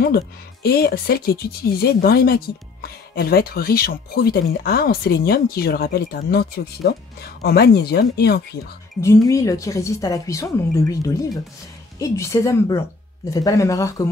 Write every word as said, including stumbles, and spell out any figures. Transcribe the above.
Et celle qui est utilisée dans les makis. Elle va être riche en provitamine A, en sélénium, qui je le rappelle est un antioxydant, en magnésium et en cuivre. D'une huile qui résiste à la cuisson, donc de l'huile d'olive, et du sésame blanc. Ne faites pas la même erreur que moi.